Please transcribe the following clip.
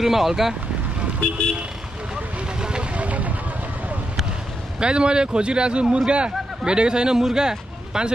सुरुमा हल्का। गाइज मैले खोजिरहेको छु मुर्गा, भेटेको छैन मुर्गा। 500।